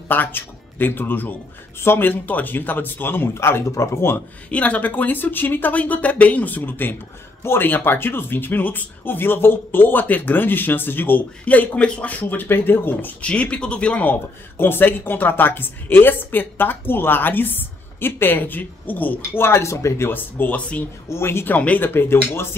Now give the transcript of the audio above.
Tático dentro do jogo. Só mesmo o Todinho estava destoando muito, além do próprio Juan. E na Chapecoense o time estava indo até bem no segundo tempo. Porém, a partir dos 20 minutos, o Vila voltou a ter grandes chances de gol. E aí começou a chuva de perder gols, típico do Vila Nova. Consegue contra-ataques espetaculares e perde o gol. O Alisson perdeu gol assim, o Henrique Almeida perdeu o gol assim.